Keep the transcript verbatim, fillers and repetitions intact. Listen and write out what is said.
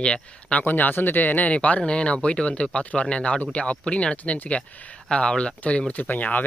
நான் கொஞ்சம் அசந்துட்டு என்ன நீ பாருங்கண்ணே நான் போயிட்டு வந்து பார்த்துட்டு வரேனே அந்த ஆட்டுக்குட்டி அப்படின்னு நினச்சிருந்தேன்னு வச்சுக்க, அவ்வளோதான் சொல்லி முடிச்சிருப்பாங்க. அவன்.